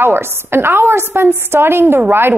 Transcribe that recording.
hours. An hour spent studying the right